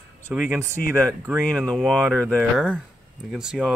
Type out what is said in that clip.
So we can see that green in the water there. You can see all